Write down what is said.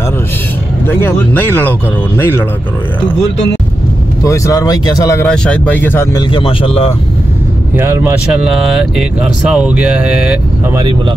यार देखिए, नहीं लड़ो करो, नहीं लड़ा करो यार। तू बोल तो। इसरार भाई कैसा लग रहा है शाहिद भाई के साथ मिलके? माशाल्लाह। यार माशाल्लाह एक अरसा हो गया है हमारी मुलाकात।